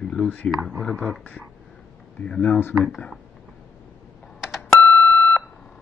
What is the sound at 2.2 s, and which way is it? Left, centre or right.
Speech, centre.